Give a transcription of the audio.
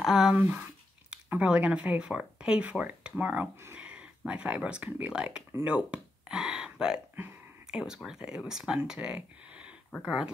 I'm probably gonna pay for it tomorrow. My fibro's gonna be like, nope. But it was worth it. It was fun today, regardless.